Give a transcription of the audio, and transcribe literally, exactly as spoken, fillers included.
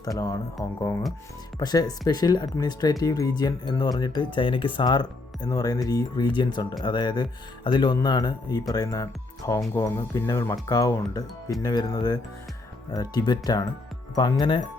സ്ഥലമാണ് ഹോങ്കോങ്. പക്ഷേ special administrative region എന്ന് പറഞ്ഞിട്ട് ചൈനയ്ക്ക് സാർ എന്ന് പറയുന്ന റീ റീജിയൻസ് ഉണ്ട്. അതായത് അതിലൊന്നാണ് ഈ പറയുന്ന ഹോങ്കോങ്, പിന്നെ മക്കാവോ ഉണ്ട്, പിന്നെ വരുന്നത് ടിബറ്റാണ്. അപ്പോൾ അങ്ങനെ.